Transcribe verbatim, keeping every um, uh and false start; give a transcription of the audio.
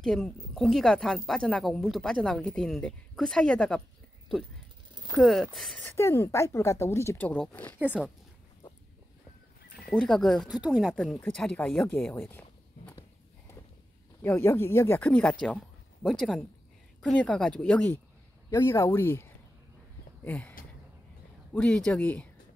이렇게 공기가 다 빠져나가고 물도 빠져나가게 돼 있는데 그 사이에다가 또 그 스텐 파이프를 갖다 우리 집 쪽으로 해서 우리가 그 두통이 났던 그 자리가 여기에요. 여기. 여, 여기 여기가 금이 갔죠. 멀쩡한 금이 가가지고 여기 여기가 우리, 예, 우리 저기.